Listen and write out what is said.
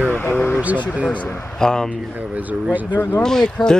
Or something? Or do you have, is there a reason for normally occurs?